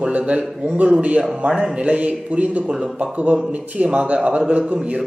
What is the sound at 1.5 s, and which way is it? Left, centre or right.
Speech, centre.